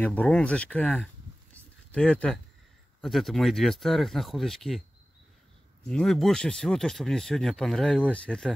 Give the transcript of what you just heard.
Бронзочка. Вот это. Вот это мои две старых находочки. Ну и больше всего то, что мне сегодня понравилось, это